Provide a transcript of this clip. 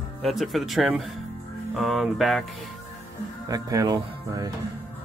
That's it for the trim on the back panel. My